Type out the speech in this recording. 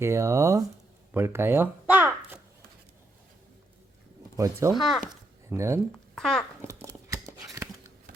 게요. 뭘까요? 따. 뭐죠? 다. 얘는 가.